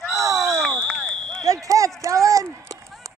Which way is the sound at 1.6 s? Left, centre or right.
Right.